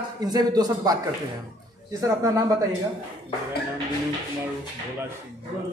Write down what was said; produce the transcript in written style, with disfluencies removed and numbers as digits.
इनसे भी दो शब्द बात करते हैं। जी सर, अपना नाम बताइएगा। मेरा नाम विनोद कुमार भोला सिंह।